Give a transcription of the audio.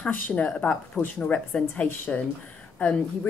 Passionate about proportional representation. He